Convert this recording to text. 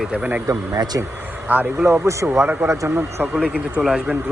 যাবেন একদম ম্যাচিং। আর এগুলো অবশ্যই অর্ডার করার জন্য সকলেই কিন্তু চলে আসবেন।